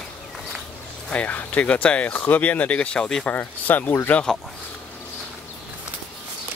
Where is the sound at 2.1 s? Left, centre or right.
Left.